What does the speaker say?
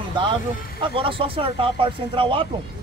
Agora é só acertar a parte central Athlon.